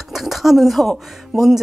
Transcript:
탕탕 하면서 먼지.